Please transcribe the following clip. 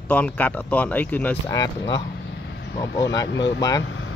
តន់កាត់អត់តន់អីគឺនៅស្អាតទាំងអស់បងប្អូនអាចមើលបាន។